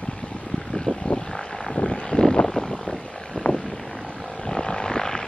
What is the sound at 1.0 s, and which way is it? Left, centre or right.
Vehicle, left.